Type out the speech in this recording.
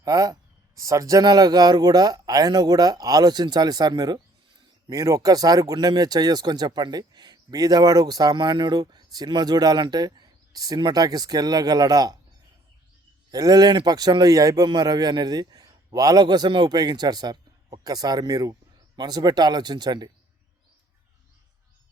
సర్జనాల గారు కూడా ఆయన కూడా ఆలోచించాలి సార్. మీరు ఒక్కసారి గుండె మీద చేసుకొని చెప్పండి, బీదవాడు ఒక సామాన్యుడు సినిమా చూడాలంటే సినిమా టాకీస్కి వెళ్ళగలడా? వెళ్ళలేని పక్షంలో ఈ ఐబొమ్మ రవి అనేది వాళ్ళ కోసమే ఉపయోగించారు సార్. ఒక్కసారి మీరు మనసు పెట్టి ఆలోచించండి.